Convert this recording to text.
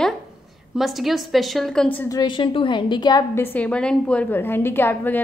Must give special consideration to handicap, disabled and poor people. Handicap वगैरह।